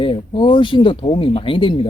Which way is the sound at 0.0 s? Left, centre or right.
Centre.